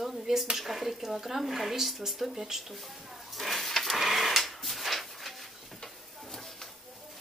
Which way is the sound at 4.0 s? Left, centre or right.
Centre.